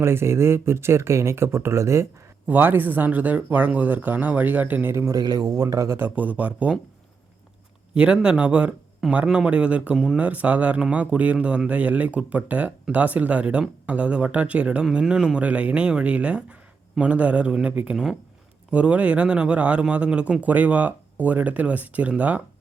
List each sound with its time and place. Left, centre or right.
0.0 s speech: right
2.5 s speech: right
5.0 s a man's voice: right
5.5 s speech: right
6.0 s speech: right
7.9 s speech: centre
17.9 s speech: centre
18.7 s speech: centre